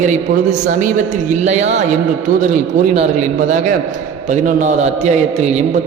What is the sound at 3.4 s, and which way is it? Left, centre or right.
A man's voice, right.